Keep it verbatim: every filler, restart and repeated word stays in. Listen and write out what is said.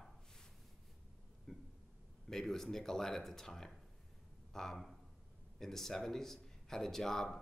Maybe it was Nicolette at the time, um, in the seventies, had a job.